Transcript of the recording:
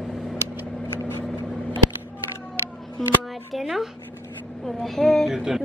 My dinner over here.